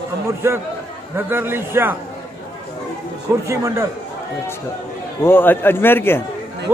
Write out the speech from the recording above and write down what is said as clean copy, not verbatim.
मुर्शद नजर अली शाह, कुर्सी मंडल। अच्छा, वो अजमेर के हैं?